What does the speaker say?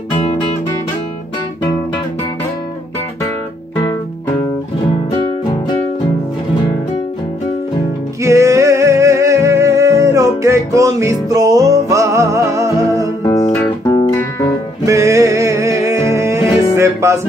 Quiero que con mis trovas me sepas.